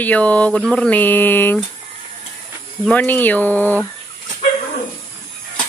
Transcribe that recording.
Yo, good morning. Good morning, yo.